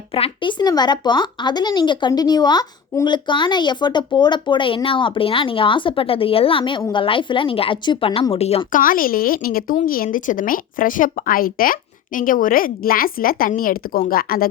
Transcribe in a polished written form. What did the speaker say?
ப்ராக்டிஸ்னு வரப்போ அதில் நீங்கள் கண்டினியூவாக உங்களுக்கான எஃபர்ட்டை போட போட என்ன ஆகும் அப்படின்னா, நீங்கள் ஆசைப்பட்டது எல்லாமே உங்கள் லைஃப்பில் நீங்கள் அச்சீவ் பண்ண முடியும். காலையிலேயே நீங்கள் தூங்கி எந்திரிச்சதுமே ஃப்ரெஷ்அப் ஆகிட்டு நீங்கள் ஒரு கிளாஸில் தண்ணி எடுத்துக்கோங்க. அந்த